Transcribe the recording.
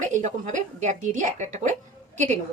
এইরকমভাবে গ্যাপ দিয়ে দিয়ে একটা একটা করে কেটে নেবো।